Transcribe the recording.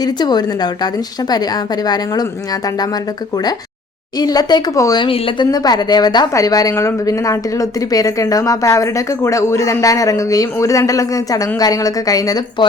തിരിച്ചു പോരുന്നുണ്ടാവും കേട്ടോ. അതിനുശേഷം പരിവാരങ്ങളും തണ്ടാമാരുടെ ഒക്കെ കൂടെ ഇല്ലത്തേക്ക് പോവുകയും ഇല്ലത്തുനിന്ന് പരദേവത പരിവാരങ്ങളും പിന്നെ നാട്ടിലുള്ള ഒത്തിരി പേരൊക്കെ ഉണ്ടാവും. അപ്പോൾ അവരുടെയൊക്കെ കൂടെ ഊരുതണ്ടാൻ ഇറങ്ങുകയും ഊരുതണ്ടലൊക്കെ ചടങ്ങും കാര്യങ്ങളൊക്കെ കഴിയുന്നത്.